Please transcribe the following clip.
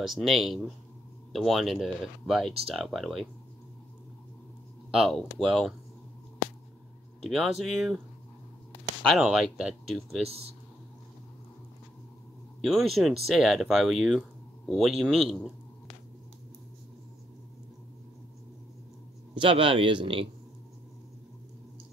His name, the one in the right style, by the way. Oh, well, to be honest with you, I don't like that doofus. You really shouldn't say that if I were you. What do you mean? He's not bad, isn't he?